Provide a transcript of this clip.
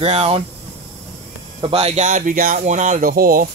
Ground. But by God, we got one out of the hole.